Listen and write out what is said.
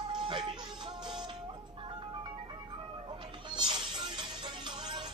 Maybe.